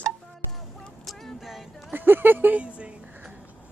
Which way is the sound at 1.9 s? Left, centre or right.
Right.